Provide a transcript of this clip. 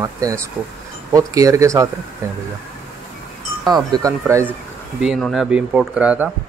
आते हैं इसको बहुत केयर के साथ रखते हैं भैया। हाँ, बिकन फ्राइज भी इन्होंने अभी इंपोर्ट कराया था।